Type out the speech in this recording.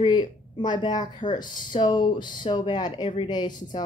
My back hurts so, so bad every day since I